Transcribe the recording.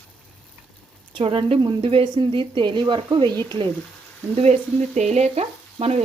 చూడండి, ముందు వేసింది తేలి వరకు వెయ్యట్లేదు. ముందు వేసింది తేలేక మనం.